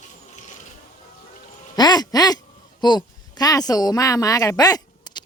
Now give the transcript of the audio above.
ฮะฮะ ผู้ข้าโสมามากันไป